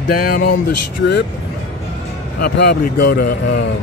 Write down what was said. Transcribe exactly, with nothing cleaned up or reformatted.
Down on the strip, I probably go to uh,